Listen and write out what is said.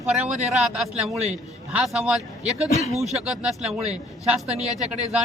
खोऱ्यामध्ये राहत असल्यामुळे हा समाज एकत्रित होऊ शकत नसल्यामुळे शासनाने याच्याकडे.